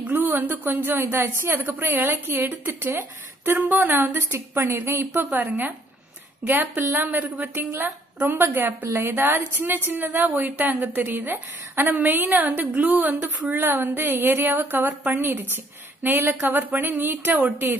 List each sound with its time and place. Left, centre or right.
0.0 s a woman's voice: right
4.6 s a woman's voice: right